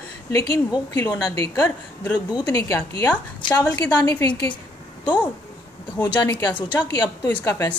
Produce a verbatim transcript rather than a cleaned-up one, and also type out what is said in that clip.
लेकिन वो खिलौना देकर दूत ने क्या किया, चावल के दाने फेंके। तो होजा ने क्या सोचा कि अब तो इसका फैसला।